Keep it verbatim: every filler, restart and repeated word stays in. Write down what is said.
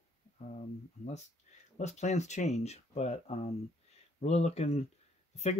Um, unless, unless plans change, but um, really looking, the figure.